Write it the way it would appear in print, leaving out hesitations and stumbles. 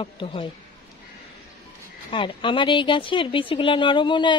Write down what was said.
শক্ত হয়। আর আমার এই গাছের বিচিগুলো নরমও না।